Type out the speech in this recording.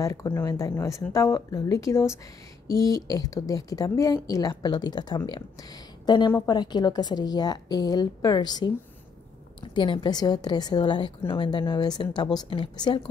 Con 99 centavos los líquidos y estos de aquí también y las pelotitas también. Tenemos por aquí lo que sería el Percy. Tiene precio de 13 dólares con 99 centavos en especial.